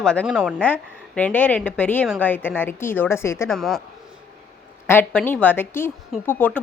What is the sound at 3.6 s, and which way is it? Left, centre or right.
Speech, centre.